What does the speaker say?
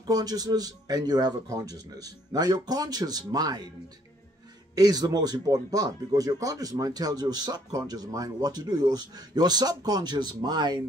Consciousness and you have a consciousness. Now your conscious mind is the most important part, because your conscious mind tells your subconscious mind what to do. Your subconscious mind